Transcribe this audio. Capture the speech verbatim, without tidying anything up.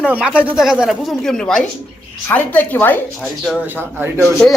মাথায় তো দেখা যায় না, বুঝুন কেমনে ভাই? হাড়িটা কি ভাই? হাড়িটা হাড়িটা। এই।